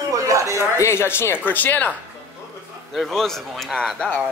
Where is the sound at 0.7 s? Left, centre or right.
Left.